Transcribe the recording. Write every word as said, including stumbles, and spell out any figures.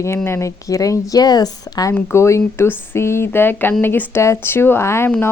நினைக்கிறேன். Yes, I am going to see the Kannagi statue. I am.